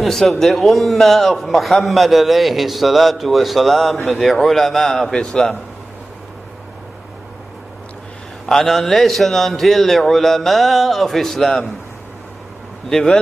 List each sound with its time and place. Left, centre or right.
0.0 s a man's voice: centre
8.5 s a man's voice: centre
12.9 s speech: centre